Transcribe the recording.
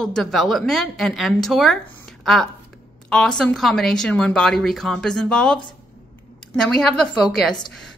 Development and mTOR. Awesome combination when BodyRecomp is involved. Then we have the focused.